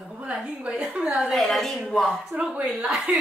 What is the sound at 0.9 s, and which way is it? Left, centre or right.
Speech, centre.